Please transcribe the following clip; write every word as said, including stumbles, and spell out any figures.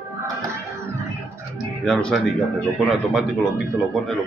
Ya no sabe ni qué hacer. Lo pone automático, lo quita, lo pone, lo